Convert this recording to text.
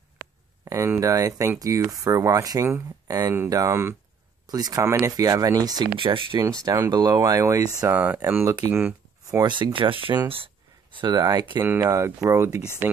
And I thank you for watching, and please comment if you have any suggestions down below. I always am looking for suggestions so that I can grow these things.